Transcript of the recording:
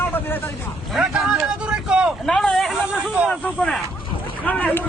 না।